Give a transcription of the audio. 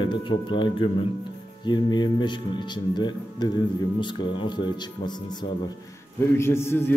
Yerde toprağa gömün. 20-25 gün içinde dediğiniz gibi muskaların ortaya çıkmasını sağlar. Ve ücretsiz.